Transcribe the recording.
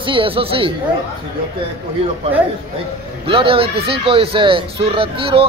Sí, eso sí. Si Dios te ha escogido para eso. Gloria 25 dice, su retiro.